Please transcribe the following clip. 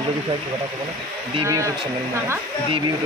বিষয়ে কিবা এটা ক'বনে? DB YouTube channel, মানে DB YouTube.